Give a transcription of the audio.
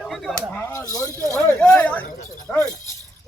லொடிக்க. ஏய். ஏய்.